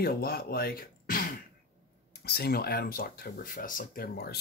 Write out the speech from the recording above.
A lot like Samuel Adams Oktoberfest, like their Märzen.